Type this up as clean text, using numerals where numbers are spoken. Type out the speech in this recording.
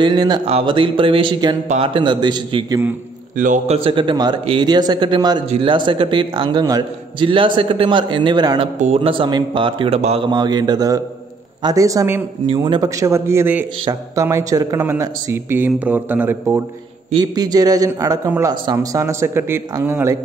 നിന്ന് അവധിയിൽ പ്രവേശിക്കാൻ പാർട്ടി നിർദ്ദേശിച്ചിരിക്കും. ലോക്കൽ സെക്രട്ടറിമാർ, ഏരിയ സെക്രട്ടറിമാർ, ജില്ലാ സെക്രട്ടേറിയറ്റ് അംഗങ്ങൾ, ജില്ലാ സെക്രട്ടറിമാർ എന്നിവരാണ് പൂർണ്ണസമയം പാർട്ടിയുടെ ഭാഗമാകേണ്ടത്. അതേസമയം ന്യൂനപക്ഷ വർഗീയതയെ ശക്തമായി ചെറുക്കണമെന്ന് CPIM പ്രവർത്തന report. EP Jayarajan അടക്കമുള്ള സംസ്ഥാന സെക്രട്ടേറിയറ്റ് അംഗങ്ങളെ.